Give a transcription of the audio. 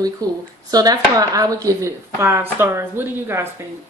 Cool. So that's why I would give it 5 stars. What do you guys think?